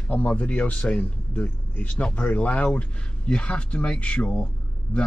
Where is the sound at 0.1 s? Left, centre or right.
Left.